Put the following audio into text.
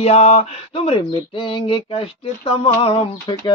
तुम्हारे मिटेंगे कष्ट तमाम, फिक्र।